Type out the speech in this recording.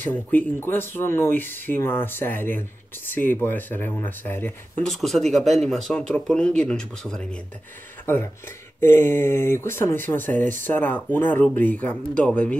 Siamo qui in questa nuovissima serie. Sì, può essere una serie. Non scusate i capelli, ma sono troppo lunghi e non ci posso fare niente. Allora, questa nuovissima serie sarà una rubrica dove vi